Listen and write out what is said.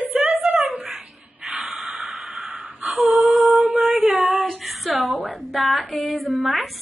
It says that I'm pregnant. Oh my gosh. So that is my